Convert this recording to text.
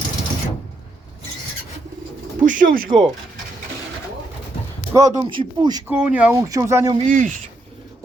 Puściłeś go! Godą ci, puść konia, on chciał za nią iść.